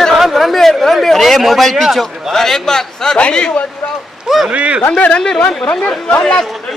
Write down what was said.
Ranveer, Ranveer. अरे mobile पीछे। Sir एक बार sir. Ranveer, Ranveer, one, Ranveer, one last.